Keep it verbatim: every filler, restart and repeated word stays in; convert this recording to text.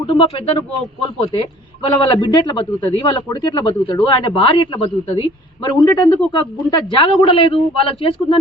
కుటుంబ పెద్దను కో- కోల్పోతే వాళ్ళ వాళ్ళ బిడ్డ ఎట్లా బతుకుతుంది, వాళ్ళ కొడుకు ఎట్లా బతుకుతాడు, ఆయన భార్య ఎట్లా బతుకుతుంది? మరి ఉండేటందుకు ఒక గుంట జాగ కూడా లేదు వాళ్ళకి చేసుకుందానికి.